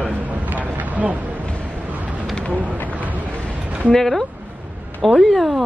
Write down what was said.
No. ¿Negro? ¡Hola!